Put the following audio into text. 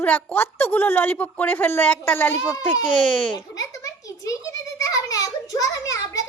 কতগুলো ললিপপ করে ফেললো একটা ললিপপ থেকে। এখন আর তোমার কিছুই কিনে দিতে হবে না, এখন সব আমি আবরা।